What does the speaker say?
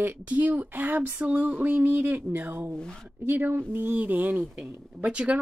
Do you absolutely need it? No, you don't need anything, but you're going to